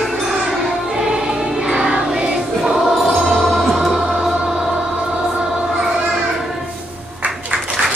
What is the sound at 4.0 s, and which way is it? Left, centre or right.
Music, right.